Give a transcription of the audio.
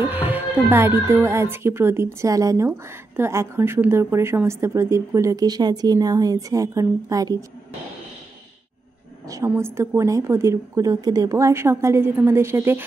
তো বাড়িতেও আজকে প্রদীপ জ্বালানো। তো এখন সুন্দর করে সমস্ত প্রদীপগুলোকে সাজিয়ে নেওয়া হয়েছে। এখন বাড়ির সমস্ত কোনায় প্রদীপগুলোকে দেবো। আর সকালে যে তোমাদের সাথে